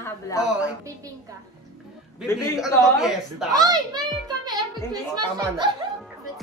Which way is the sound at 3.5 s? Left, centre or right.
Centre.